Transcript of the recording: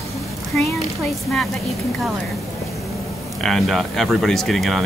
Crayon placemat that you can color. And everybody's getting in on